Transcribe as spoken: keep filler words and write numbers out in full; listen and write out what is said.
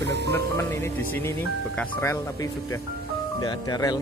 Bener-bener teman, ini di sini nih bekas rel tapi sudah tidak ada rel.